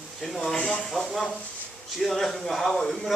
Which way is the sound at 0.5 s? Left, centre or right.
Centre.